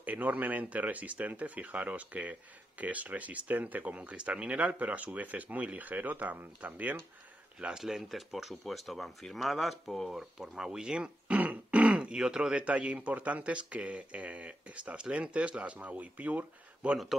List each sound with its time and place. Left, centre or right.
0.0 s speech: right
7.8 s speech: centre
10.1 s speech: centre
11.2 s a sound: right
11.9 s speech: centre
12.5 s speech: right